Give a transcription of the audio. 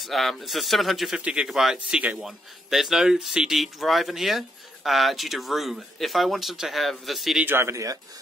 It's a 750 gigabyte Seagate one. There's no CD drive in here due to room. If I wanted to have the CD drive in here,